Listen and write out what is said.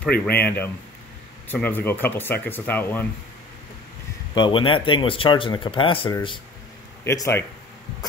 Pretty random. Sometimes I go a couple seconds without one. But when that thing was charging the capacitors, it's like.